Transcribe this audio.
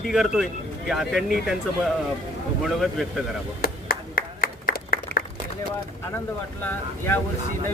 करतोय की त्यांनी त्यांचं मनोगत व्यक्त करावं. धन्यवाद. आनंद वाटला यावर्षी.